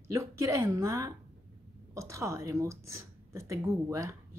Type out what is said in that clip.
Lukker øynene og tar imot dette gode.